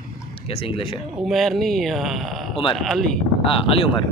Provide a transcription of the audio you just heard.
कैसी इंग्लिश है? उमर नहीं, उमर। अली। हाँ, अली उमर।